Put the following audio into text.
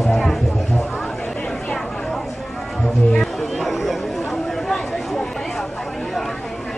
นะครับ มี